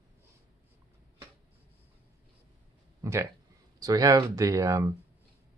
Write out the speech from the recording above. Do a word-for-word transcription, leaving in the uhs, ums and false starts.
Okay, so we have the um,